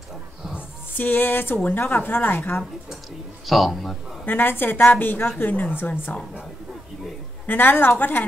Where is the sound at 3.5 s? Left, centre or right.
Centre.